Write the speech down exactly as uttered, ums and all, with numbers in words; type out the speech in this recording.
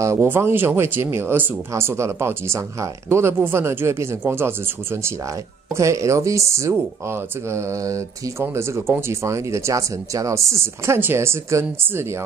呃，我方英雄会减免二十五趴受到的暴击伤害，多的部分呢就会变成光照值储存起来。OK，L V 十五啊，这个提供的这个攻击防御力的加成加到四十趴，看起来是跟治疗。